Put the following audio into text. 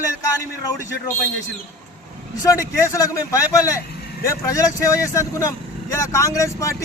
కానీ మీరు rowdy sheeter open చేసిళ్ళు. ఇటువంటి కేసులకు మేము భయపడలే, మేము ప్రజలకు సేవ చేసేందుకున్నాం. ఇలా కాంగ్రెస్ పార్టీ.